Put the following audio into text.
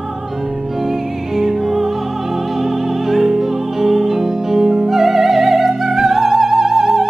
(no speech)